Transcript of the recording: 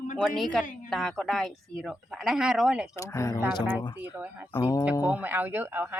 วันนี้ก็ตาก็ได้400ได้500แหละสองคน 500 ตาก็ได้ 200 450 อ๋อ แต่ของไม่เอาเยอะเอา